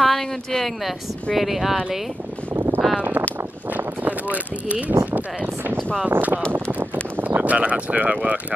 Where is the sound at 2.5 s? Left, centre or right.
Right.